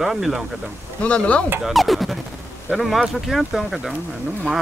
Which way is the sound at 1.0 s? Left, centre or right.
Centre.